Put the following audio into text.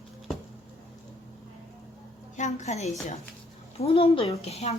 향 카네이션 분홍도 이렇게 향.